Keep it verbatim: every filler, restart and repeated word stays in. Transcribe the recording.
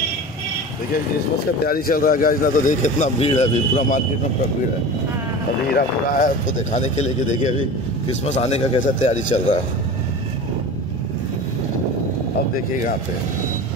देखिए क्रिसमस का तैयारी चल रहा है गाइस ना, तो देखिए कितना भीड़ है अभी, पूरा मार्केट में पूरा भीड़ है। अभी हीरापुर आया है तो दिखाने के लिए कि देखिए अभी क्रिसमस आने का कैसा तैयारी चल रहा है। अब देखिए यहाँ पे।